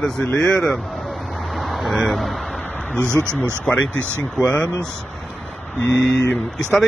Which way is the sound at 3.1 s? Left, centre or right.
Right.